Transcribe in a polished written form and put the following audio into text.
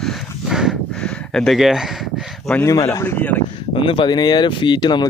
എന്തൊക്കെ മഞ്ഞുമല ഒന്ന് 15,000 ഫീറ്റ് നമ്മൾ.